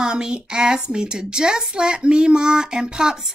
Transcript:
Mommy asked me to just let Meemaw and Pops